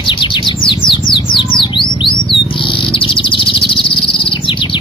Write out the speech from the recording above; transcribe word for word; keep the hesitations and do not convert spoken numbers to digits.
(no speech)